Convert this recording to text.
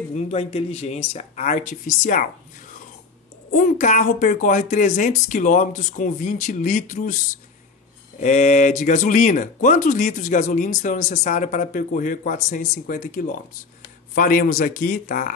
Segundo a inteligência artificial. Um carro percorre 300 km com 20 litros de gasolina. Quantos litros de gasolina serão necessários para percorrer 450 km? Faremos aqui, tá,